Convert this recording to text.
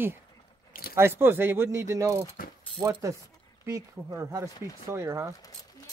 I suppose they would need to know what to speak or how to speak Sawyer, huh?